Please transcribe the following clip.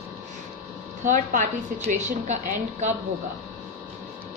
Third party situation का and कब होगा?